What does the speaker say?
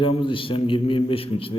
Yapacağımız işlem 20-25 gün içinde.